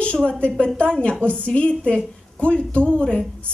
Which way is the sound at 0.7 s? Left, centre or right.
Left.